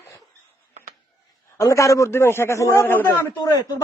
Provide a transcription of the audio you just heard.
আপনি কারে ভোট দিবেন? শেখ হাসিনা? আমি তোরে তোর।